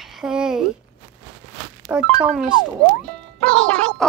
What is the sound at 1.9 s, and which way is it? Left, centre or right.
Speech, centre.